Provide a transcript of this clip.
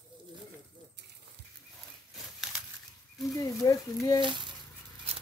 Ndị Igbo ekulie.